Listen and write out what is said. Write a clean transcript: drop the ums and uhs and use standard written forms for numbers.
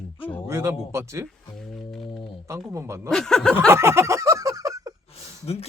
진짜. 왜 난 못 봤지? 오. 딴 것만 봤나? 눈.